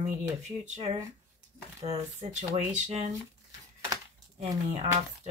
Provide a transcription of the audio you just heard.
Immediate future, the situation, any obstacles.